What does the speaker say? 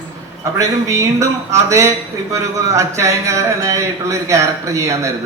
അപ്പോഴേക്കും വീണ്ടും അതേ ഇപ്പൊ ഒരു അച്ചായങ്കാരനായിട്ടുള്ള ഒരു ക്യാരക്ടർ ചെയ്യാൻ നേരത്ത്.